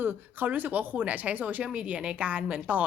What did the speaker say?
เขารู้สึกว่าคุณอะใช้โซเชียลมีเดียในการเหมือนต่อ